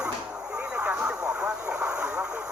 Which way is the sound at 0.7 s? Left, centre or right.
Right.